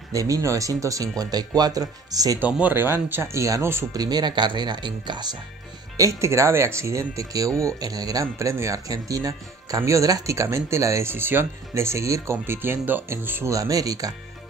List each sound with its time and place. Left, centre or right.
0.1 s speech: right
2.4 s speech: right
3.1 s speech: right
3.9 s speech: right
5.9 s speech: right
7.8 s speech: right
13.5 s speech: right